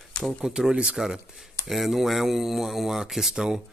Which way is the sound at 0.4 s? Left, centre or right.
Centre.